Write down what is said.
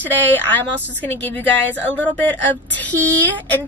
Today, I'm also just gonna give you guys a little bit of tea and